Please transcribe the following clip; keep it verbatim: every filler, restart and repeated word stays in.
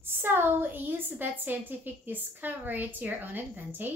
So, use that scientific discovery to your own advantage.